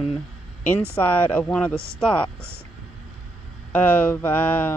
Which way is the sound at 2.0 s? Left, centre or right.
Centre.